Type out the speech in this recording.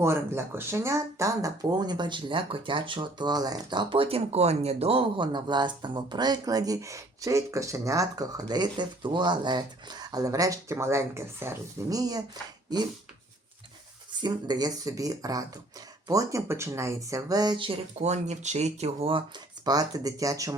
Корм для кошенят та наповнювач для котячого туалету. А потім Конні довго на власному прикладі вчить кошенятко ходити в туалет. Але врешті маленьке все розуміє і всім дає собі раду. Потім починається вечір, Конні вчить його спати в дитячому.